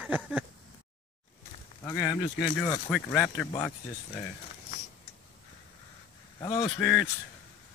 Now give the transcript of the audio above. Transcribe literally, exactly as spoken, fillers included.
Okay, I'm just gonna do a quick raptor box. Just uh... Hello, spirits.